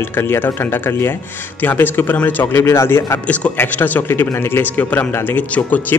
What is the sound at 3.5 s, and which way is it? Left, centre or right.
Speech, left.